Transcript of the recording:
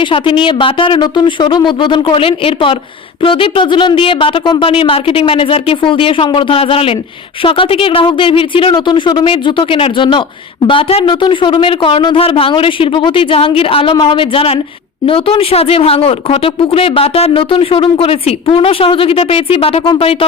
সাথে নিয়ে বাটার নতুন শোরুম উদ্বোধন করলেন। এরপর প্রদীপ প্রজ্বলন দিয়ে বাটা কোম্পানির মার্কেটিং ম্যানেজারকে ফুল দিয়ে সংবর্ধনা জানালেন। সকাল থেকে গ্রাহকদের ভিড় ছিল নতুন শোরুমে জুতো কেনার জন্য। বাটার নতুন শোরুমের কর্ণধার ভাঙড়ের শিল্পপতি জাহাঙ্গীর আলম আহমেদ জানান, নতুন সাজে ভাঙড় ঘটকপুকুরে বাটার নতুন শোরুম করেছি, পূর্ণ সহযোগিতা পেয়েছি বাটা কোম্পানির।